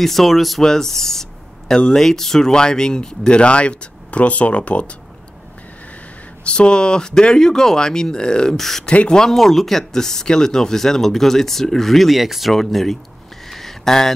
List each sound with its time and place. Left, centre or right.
0.0 s speech: centre; by 4.9 s left
6.4 s speech: left
8.5 s speech: centre
8.9 s speech: left
9.2 s speech: centre
13.5 s a sound: centre